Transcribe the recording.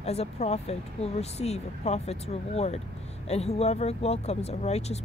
as a prophet will receive a prophet's reward, and whoever welcomes a righteous